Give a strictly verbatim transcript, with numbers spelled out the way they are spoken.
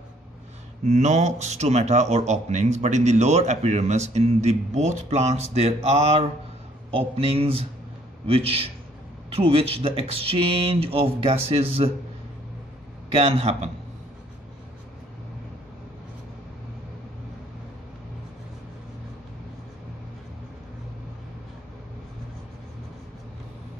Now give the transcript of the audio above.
no stomata or openings, but in the lower epidermis, in the both plants, there are openings which through which the exchange of gases can happen.